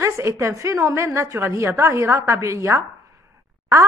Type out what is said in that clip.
Est un phénomène naturel، هي ظاهرة طبيعية.